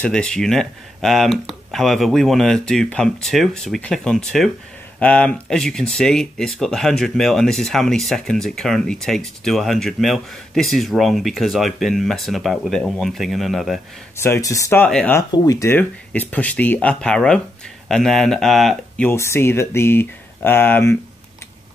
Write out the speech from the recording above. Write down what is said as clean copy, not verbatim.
To this unit. However, we want to do pump 2, so we click on 2. As you can see, it's got the 100 mil, and this is how many seconds it currently takes to do 100 mil. This is wrong because I've been messing about with it on one thing and another. So to start it up, all we do is push the up arrow, and then you'll see that the